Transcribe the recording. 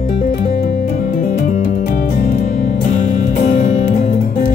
(no speech)